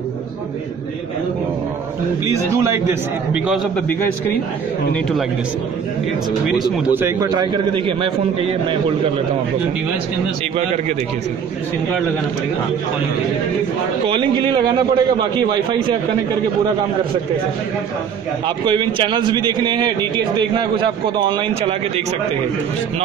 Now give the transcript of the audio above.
Please do like this because of the bigger screen, you need to like this. It's very smooth. Sir एक बार try करके देखिए, मैं phone कहिए, मैं hold कर लेता हूँ आपको। डिवाइस के अंदर एक बार करके देखिए sir. SIM card लगाना पड़ेगा। हाँ, कॉलिंग के लिए लगाना पड़ेगा, बाकी वाईफाई से आप कनेक्ट करके पूरा काम कर सकते हैं सर। आपको इवन चैनल्स भी देखने हैं, DTH देखना है कुछ आपको, तो ऑनलाइन चला के देख सकते हैं।